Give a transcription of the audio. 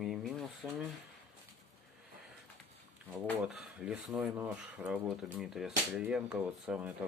И минусами. Вот, лесной нож работы Дмитрия Скляренко. Вот самый